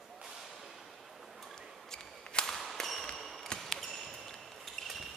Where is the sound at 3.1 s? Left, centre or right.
Centre.